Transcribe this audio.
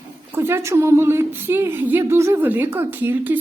В козячому молоці є дуже велика кількість.